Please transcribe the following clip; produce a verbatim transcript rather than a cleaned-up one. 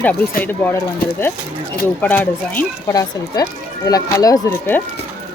Double side border வந்துடுது. இது Uppada design, Uppada silk. இதில் கலர்ஸ் இருக்குது.